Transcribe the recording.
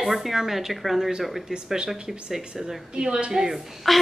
Working our magic around the resort with these special keepsakes as our gift to you.